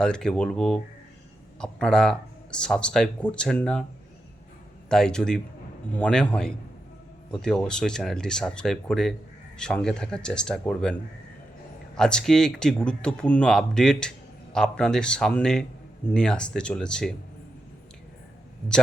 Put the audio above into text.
তাদেরকে বলবো, আপনারা সাবস্ক্রাইব করছেন না, তাই যদি মনে হয় অতি অবশ্যই চ্যানেলটি সাবস্ক্রাইব করে সঙ্গে থাকার চেষ্টা করবেন। আজকে একটি গুরুত্বপূর্ণ আপডেট আপনাদের সামনে নিয়ে আসতে চলেছে।